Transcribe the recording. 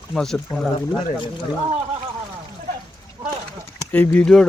মাছের পোনাগুলো। এই ভিডিওটা।